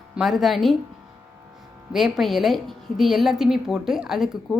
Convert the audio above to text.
மருதாணி, வேப்ப இலை இது எல்லாத்தையுமே போட்டு அதுக்கு.